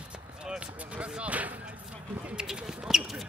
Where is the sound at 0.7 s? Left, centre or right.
Right.